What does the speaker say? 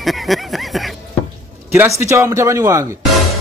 Class teacher wa mutabani wange.